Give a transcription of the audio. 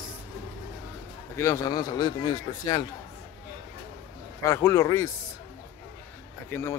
Aquí le vamos a dar un saludito muy especial para Julio Ruiz. Aquí andamos.